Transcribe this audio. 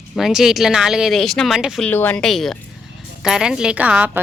మంచిగా ఇట్లా నాలుగైదు వేసినామంటే ఫుల్ అంటే ఇక కరెంట్ లేక.